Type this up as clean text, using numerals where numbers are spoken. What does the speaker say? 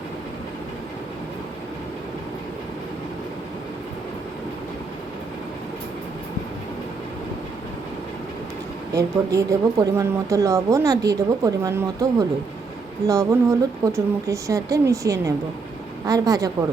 এরপর দিয়ে দেবো পরিমাণ মতো লবণ আর দিয়ে দেবো পরিমাণ মতো হলুদ। লবণ হলুদ কচুরমুখির সাথে মিশিয়ে নেব আর ভাজা করব।